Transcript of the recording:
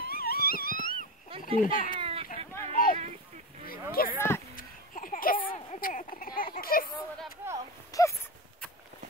Kiss. Kiss. Kiss. Kiss.